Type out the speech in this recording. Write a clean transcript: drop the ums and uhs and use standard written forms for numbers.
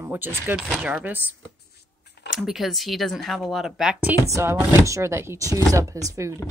Which is good for Jarvis because he doesn't have a lot of back teeth, so I want to make sure that he chews up his food.